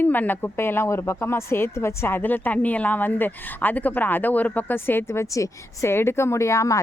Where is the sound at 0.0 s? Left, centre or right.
Left.